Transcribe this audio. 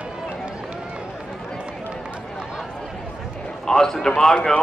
Austin DeMagno